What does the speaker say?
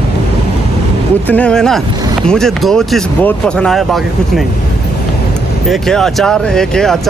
उतने में ना मुझे दो चीज़ बहुत पसंद आया, बाकी कुछ नहीं। एक है अचार, एक है अचार।